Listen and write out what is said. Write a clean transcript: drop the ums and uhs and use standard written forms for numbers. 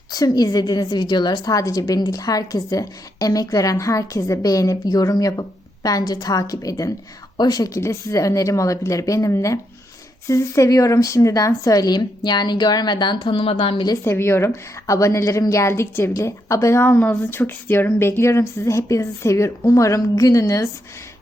Tüm izlediğiniz videoları sadece beni değil herkese, emek veren herkese beğenip yorum yapıp bence takip edin. O şekilde size önerim olabilir benim de. Sizi seviyorum, şimdiden söyleyeyim. Yani görmeden tanımadan bile seviyorum. Abonelerim geldikçe bile abone olmanızı çok istiyorum. Bekliyorum sizi. Hepinizi seviyorum. Umarım gününüz